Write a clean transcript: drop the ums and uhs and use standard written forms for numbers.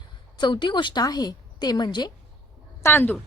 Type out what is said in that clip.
चौथी गोष्ट आहे ते म्हणजे तांदूळ.